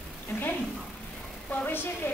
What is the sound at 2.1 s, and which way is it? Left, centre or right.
Speech, left.